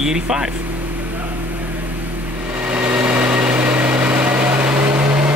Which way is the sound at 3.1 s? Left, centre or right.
Right.